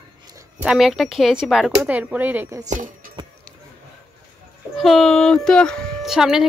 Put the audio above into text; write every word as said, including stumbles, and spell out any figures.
তো আমি একটা খেয়েছি বার করে, তো এরপরেই রেখেছি। তো সামনে থেকে।